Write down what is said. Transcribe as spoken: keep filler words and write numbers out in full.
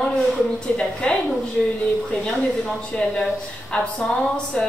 Le comité d'accueil, donc je les préviens des éventuelles absences.